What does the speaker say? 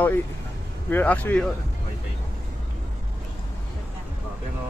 We're actually Wifi. Oh, pero